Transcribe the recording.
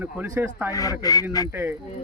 కొలిసే స్థాయి వరకు ఎదిగిందంటే.